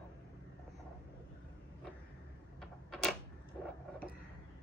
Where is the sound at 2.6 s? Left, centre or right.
Centre.